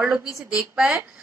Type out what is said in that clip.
लोग भी इसे देख पाए।